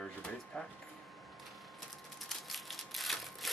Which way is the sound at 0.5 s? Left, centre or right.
Centre.